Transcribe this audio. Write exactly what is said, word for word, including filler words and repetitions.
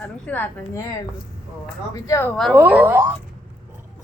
Anong si Nathaniel? Oh, ano? Video, parang Oh!